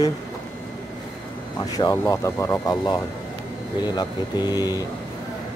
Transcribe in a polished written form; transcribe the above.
Masya Allah, tabarakallah. Ini lagi di.